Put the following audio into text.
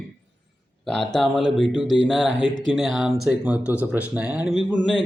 आता आम्हाला भेटू देणार आहेत की नाही हा आमचा एक महत्त्वाचा प्रश्न आहे. आणि मी पुन्हा.